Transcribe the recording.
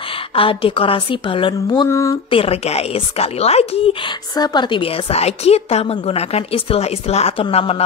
dekorasi balon muntir guys. Sekali lagi, seperti biasa kita menggunakan istilah-istilah atau nama-nama.